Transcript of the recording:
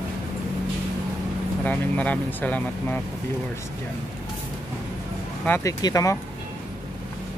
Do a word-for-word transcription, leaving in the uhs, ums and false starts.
Maraming maraming salamat mga viewers dyan. Mati, kita mo?